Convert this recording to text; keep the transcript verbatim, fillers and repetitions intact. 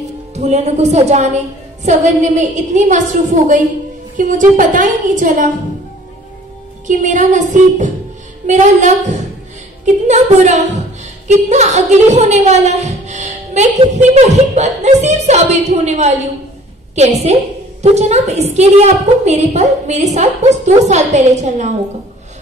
दुल्हनों को सजाने संवरने में इतनी मसरूफ हो गई कि मुझे पता ही नहीं चला कि मेरा नसीब, मेरा लक कितना बुरा, कितना अगली होने वाला है। मैं कितनी बड़ी बदनसीब साबित होने वाली हूँ। कैसे? तो जनाब, इसके लिए आपको मेरे पर मेरे साथ बस दो साल पहले चलना होगा।